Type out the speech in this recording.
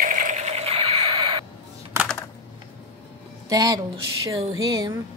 That'll show him.